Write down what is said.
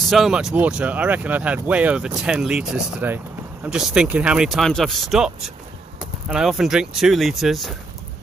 So much water. I reckon I've had way over 10 litres today. I'm just thinking how many times I've stopped. And I often drink 2 litres.